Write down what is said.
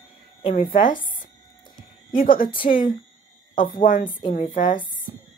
in reverse. You got the Two of Wands in reverse.